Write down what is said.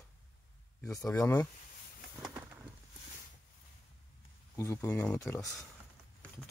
I zostawiamy. Uzupełniamy teraz.